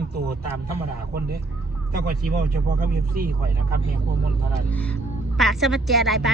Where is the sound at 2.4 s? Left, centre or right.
Right.